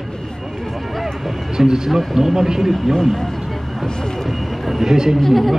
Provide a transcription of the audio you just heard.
先日のノーマルヒル4位、平成2年には。